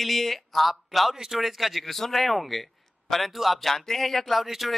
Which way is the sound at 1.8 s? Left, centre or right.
Centre.